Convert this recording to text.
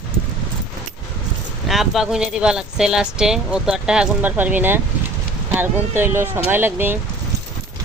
আব্বা গুনে দিবা লাগছে লাস্টে, ও তো আর টাকা গুনবার পারবি না, আর গুনতে হইলেও সময় লাগবে।